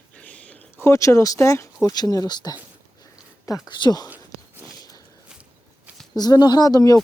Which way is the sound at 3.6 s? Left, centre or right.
Left.